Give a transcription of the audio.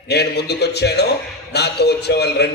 నేను ముందుకొచ్చాను, నాతో వచ్చే వాళ్ళు రండి.